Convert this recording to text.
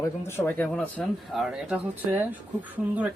আলাইকুম, তো সবাই কেমন আছেন? আর এটা হচ্ছে খুব সুন্দর।